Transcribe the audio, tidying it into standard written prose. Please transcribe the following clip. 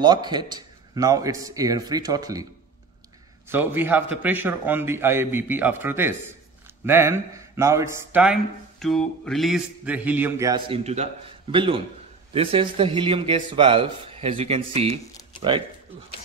Lock it. Now it's air free totally. So we have the pressure on the IABP after this. Then now it's time to release the helium gas into the balloon. This is the helium gas valve, as you can see, right?